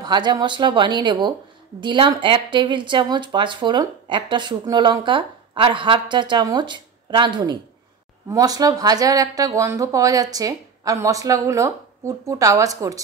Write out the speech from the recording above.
ভাজা মশলা বানিয়ে নেব। দিলাম 1 টেবিল চামচ পাঁচফোড়ন, একটা শুকনো লঙ্কা আর হাফ চা চামচ রাঁধুনি। মশলা ভাজার একটা গন্ধ পাওয়া যাচ্ছে আর মশলাগুলো পুটপুট আওয়াজ করছে।